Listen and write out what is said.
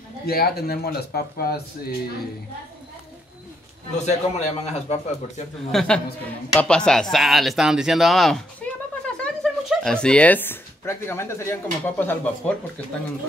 Y allá tenemos las papas, no sé cómo le llaman a esas papas, por cierto, no las conozco el nombre. Papas asadas, le estaban diciendo, mamá. Sí, papas asadas, dice el muchacho. Así es. Prácticamente serían como papas al vapor porque están.